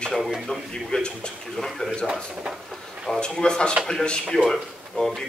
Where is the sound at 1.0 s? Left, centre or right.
Left.